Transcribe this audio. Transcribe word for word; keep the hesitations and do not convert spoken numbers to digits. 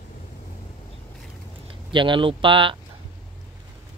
Jangan lupa.